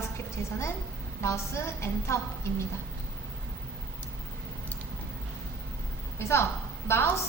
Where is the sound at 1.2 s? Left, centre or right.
Left.